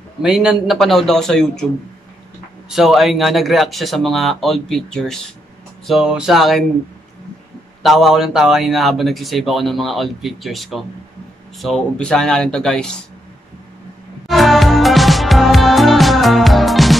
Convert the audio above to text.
May napanood ako sa YouTube. So ay nga, nag-react siya sa mga old pictures. So sa akin, tawa ko ng tawa kanina habang nagsisave ako ng mga old pictures ko. So umpisahan natin to, guys.